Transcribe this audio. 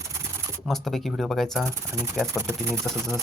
मस्तपैकी व्हिडिओ बघायचा आणि त्याच पद्धतीने जसं जसं.